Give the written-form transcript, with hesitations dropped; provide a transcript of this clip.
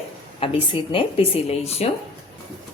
આ બિસ્કિટને પીસી લઈશું.